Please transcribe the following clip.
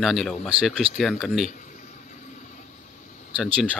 A ni lo, mahse Kristian kan ni. Chanchin tha.